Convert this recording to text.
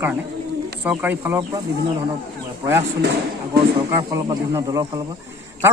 কাৰণে চৰকাৰী ফালৰ পৰা বিভিন্ন ধৰণৰ প্ৰয়াস চলিছে, আগৰ চৰকাৰৰ ফালৰ পৰা, বিভিন্ন দলৰ ফালৰ পৰা। তাৰ।